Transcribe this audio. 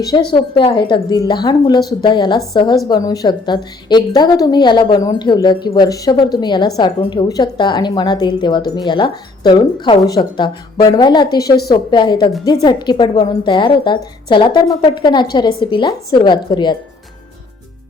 अतिशय सोपे आहेत, अगदी लहान मुलंसुद्धा याला सहज बनवू शकतात. एकदा का तुम्ही याला बनवून ठेवलं की वर्षभर तुम्ही याला साठवून ठेवू शकता आणि मनात येईल तेव्हा तुम्ही याला तळून खाऊ शकता. बनवायला अतिशय सोपे आहेत, अगदी झटकीपट बनवून तयार होतात. चला तर मग पटकन आजच्या रेसिपीला सुरुवात करूयात.